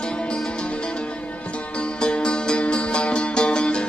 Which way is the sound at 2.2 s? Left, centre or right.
Left.